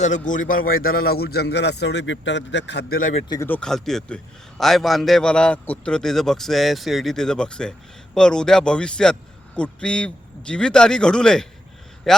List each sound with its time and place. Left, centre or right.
0.3 s speech: left
3.2 s a man's voice: centre